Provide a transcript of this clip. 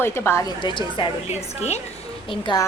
అయితే బాగా ఎంజాయ్ చేశాడు లీవ్స్కి. ఇంకా.